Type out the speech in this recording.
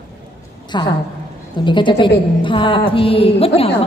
ค่ะ ตรงนี้ก็จะเป็นภาพที่งดงาม